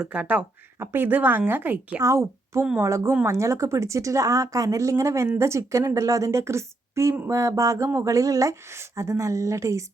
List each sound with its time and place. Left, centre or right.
0.1 s speech: centre
0.8 s speech: right
2.0 s a woman's voice: right